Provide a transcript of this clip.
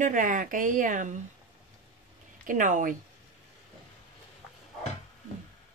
Nó ra cái nồi.